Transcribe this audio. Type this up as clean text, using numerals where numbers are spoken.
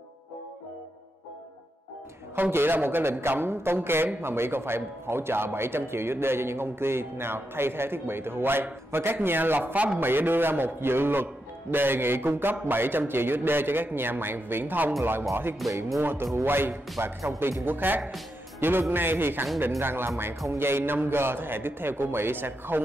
Không chỉ là một cái lệnh cấm tốn kém mà Mỹ còn phải hỗ trợ 700 triệu USD cho những công ty nào thay thế thiết bị từ Huawei. Và các nhà lập pháp Mỹ đưa ra một dự luật đề nghị cung cấp 700 triệu USD cho các nhà mạng viễn thông loại bỏ thiết bị mua từ Huawei và các công ty Trung Quốc khác. Dự luật này thì khẳng định rằng là mạng không dây 5G thế hệ tiếp theo của Mỹ sẽ không